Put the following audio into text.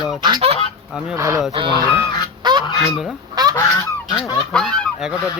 আছেন। আমিও ভালো আছি বন্ধুরা। হ্যাঁ, এখন 11টার।